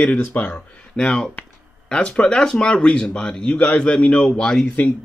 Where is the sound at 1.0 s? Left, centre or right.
Left.